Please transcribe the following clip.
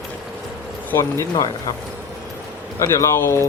คนนิดหน่อยนะครับ แล้วเดี๋ยวเรา